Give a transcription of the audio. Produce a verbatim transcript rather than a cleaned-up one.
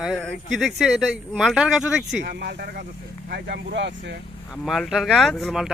কি দেখছি এটা? মালটার গাছও দেখছি। হ্যাঁ, মালটার গাছ আছে, থাই জাম্বুরা আছে। মালটার গাছ, এগুলো মালটা।